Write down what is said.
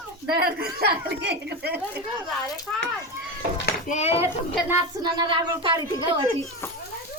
दळण करू लागली इकडे. ते तुमच्या नात सुनाना रांगोळ काढी ती गव्हाची.